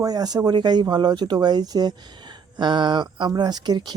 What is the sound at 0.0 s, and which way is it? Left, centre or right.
Speech, right.